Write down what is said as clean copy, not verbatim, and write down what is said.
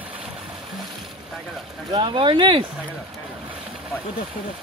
زوار نیست.